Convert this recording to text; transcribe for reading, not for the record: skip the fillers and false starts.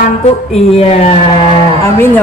Mantu. Iya, amin ya.